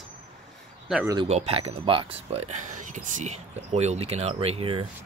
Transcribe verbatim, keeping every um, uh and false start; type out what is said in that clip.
Not really well packed in the box, but you can see the oil leaking out right here.